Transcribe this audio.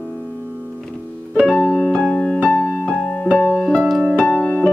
(no speech)